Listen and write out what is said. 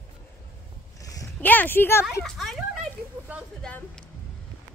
Yeah, she got. I know what I do for both of them.